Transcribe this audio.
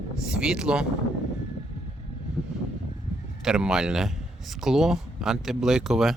Світло, термальне скло антибликове.